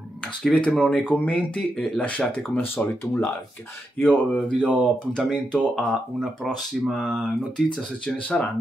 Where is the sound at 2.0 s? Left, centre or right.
Left.